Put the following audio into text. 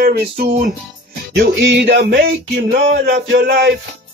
Very soon. You either make him Lord of your life.